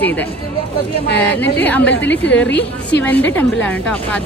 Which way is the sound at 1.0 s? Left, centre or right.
Left.